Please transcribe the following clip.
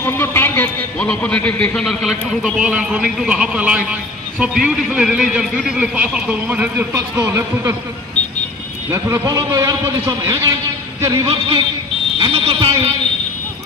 On the target, ball opponent defender collected to the ball and running to the half line. So beautifully released and beautifully pass of the moment has to touch the left footed ball on the air position. Again, the reverse kick, another time.